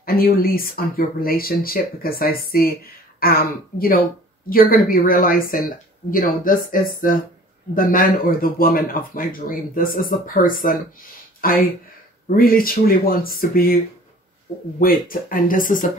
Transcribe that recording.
A new lease on your relationship, because I see, you're going to be realizing, this is the man or the woman of my dream. This is the person I really truly wants to be with. And this is the